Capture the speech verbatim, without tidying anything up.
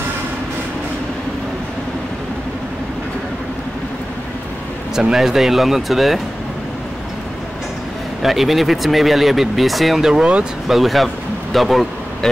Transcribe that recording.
It's a nice day in London today. Uh, even if it's maybe a little bit busy on the road, but we have double.